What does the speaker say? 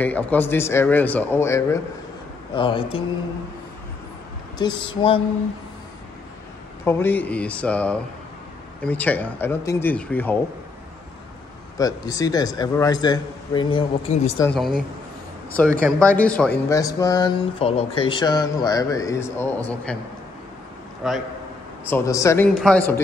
Okay, of course, this area is an old area. I think this one probably is, let me check. I don't think this is freehold. But you see there's Everise there, very near, walking distance only. So you can buy this for investment, for location, whatever it is, or also can, right? So the selling price of